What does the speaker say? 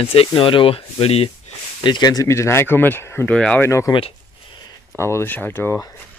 Ins Eck noch da, weil die nicht ganz mit reinkommen und da ja Arbeit noch kommen. Aber das ist halt da.